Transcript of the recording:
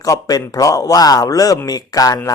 ก็เป็นเพราะว่าเริ่มมีการน